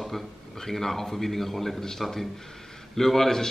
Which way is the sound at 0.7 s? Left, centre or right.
Centre.